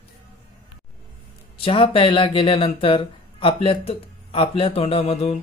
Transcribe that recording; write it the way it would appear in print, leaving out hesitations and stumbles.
चहा प्यायला गेल्यानंतर आपल्या तोंडामधून.